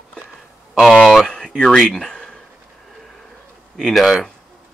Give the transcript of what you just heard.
You're eating. You know.